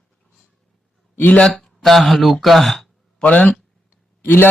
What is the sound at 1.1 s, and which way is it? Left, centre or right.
Speech, left.